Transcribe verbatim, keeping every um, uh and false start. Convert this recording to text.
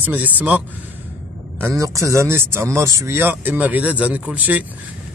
ديال السما النقطة زاني تعمر شوية، اما غير زان كلشي.